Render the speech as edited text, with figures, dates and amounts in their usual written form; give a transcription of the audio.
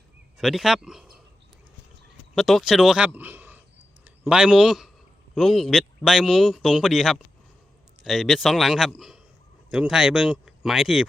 สวัสดีครับ มาตกชะโดครับ บ่ายโมง ลงเบ็ดบ่ายโมงตรงพอดีครับ ไอ้เบ็ดสองหลังครับ เดี๋ยวผมไทยเบิ้งหมายที่